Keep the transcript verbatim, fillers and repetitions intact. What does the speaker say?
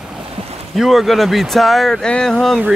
You are gonna be tired and hungry.